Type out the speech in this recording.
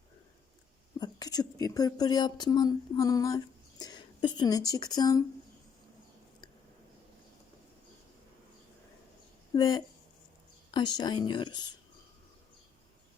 Bak küçük bir pırpır yaptım hanımlar. Üstüne çıktım. Ve aşağı iniyoruz.